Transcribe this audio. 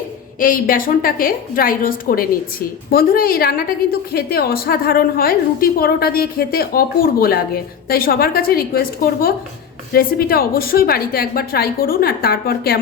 এই বেসনটাকে dry roast করে নিচ্ছি। বন্ধুরা, এই রান্নাটা কিন্তু খেতে অসাধারণ হয়, রুটি পরোটা দিয়ে খেতে অপূর্ব লাগে। তাই সবার কাছে রিকোয়েস্ট করব, রেসিপিটা অবশ্যই বাড়িতে একবার ট্রাই করুন আর তারপর কেমন।